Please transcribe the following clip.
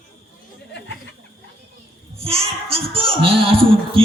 Sir, আসবো? হ্যাঁ, আসুন। কি?